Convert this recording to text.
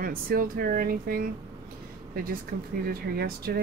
Haven't sealed her or anything. I just completed her yesterday.